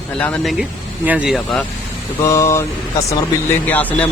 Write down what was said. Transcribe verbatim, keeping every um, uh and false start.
അല്ലാന്നുണ്ടെങ്കിൽ ഇങ്ങനെ ചെയ്യാം. അപ്പോൾ ഇപ്പോൾ കസ്റ്റമർ ബില്ല് ഗ്യാസിന്റെ.